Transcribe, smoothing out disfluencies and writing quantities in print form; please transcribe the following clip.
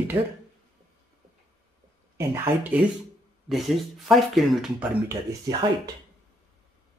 And height is, this is 5 kilonewton per meter is the height.